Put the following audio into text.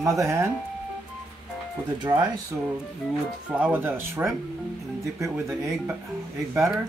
Another hand for the dry, so we would flour the shrimp and dip it with the egg batter.